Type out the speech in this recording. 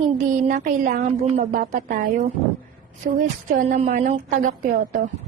Hindi na kailangang bumaba pa tayo. Suhestiyon naman ng taga-Kyoto.